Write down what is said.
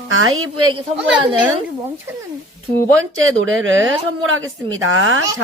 아이브에게 선물하는 두 번째 노래를 선물하겠습니다. 자,